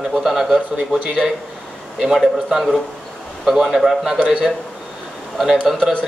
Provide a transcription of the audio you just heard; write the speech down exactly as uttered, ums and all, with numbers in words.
અને પોતાના ઘર સુધી પહોંચી જાય એ માટે પ્રસ્થાન ગ્રુપ ભગવાનને પ્રાર્થના કરે છે અને તંત્ર.